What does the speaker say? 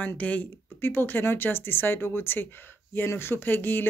One day people cannot just decide ukuthi yena uhluphekile.